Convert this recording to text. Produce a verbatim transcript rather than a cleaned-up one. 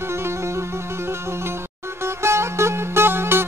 (no speech)